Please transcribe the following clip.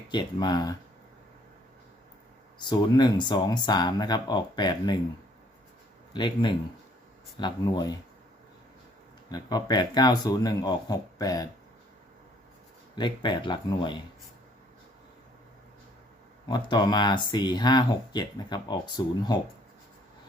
7มา 0123 นะครับ ออก 81 เลข 1 หลักหน่วย แล้วก็ 8901 ออก 68 เลข 8 หลักหน่วยงวดต่อมา 4567 นะครับ ออก 06